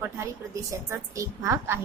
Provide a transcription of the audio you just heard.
पठारी प्रदेशाचाच एक भाग आहे.